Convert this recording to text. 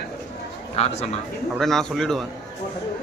யாரு சொன்னா? அப்படியே நான் சொல்லிடுவேன்.